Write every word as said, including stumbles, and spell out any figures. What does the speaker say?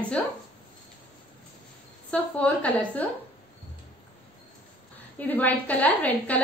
So four colours. ఇది white colour, red colour.